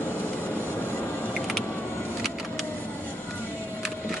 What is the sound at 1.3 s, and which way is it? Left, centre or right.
Vehicle, centre.